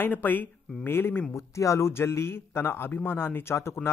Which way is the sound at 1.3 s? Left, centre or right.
Left.